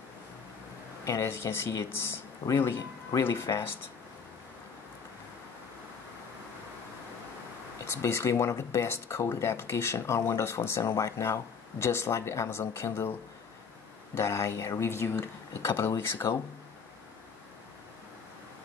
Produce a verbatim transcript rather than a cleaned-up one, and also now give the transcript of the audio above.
And as you can see, it's really, really fast. It's basically one of the best coded application on Windows Phone seven right now, just like the Amazon Kindle that I reviewed a couple of weeks ago.